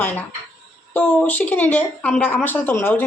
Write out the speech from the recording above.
হয় না। তো শিখে নিলে আমরা, আমার সাথে তোমরাও।